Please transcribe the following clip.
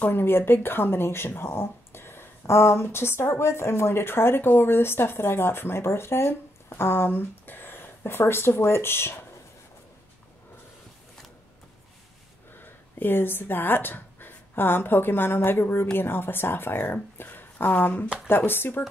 Going to be a big combination haul. To start with, I'm going to try to go over the stuff that I got for my birthday. The first of which is that Pokemon Omega Ruby and Alpha Sapphire. That was super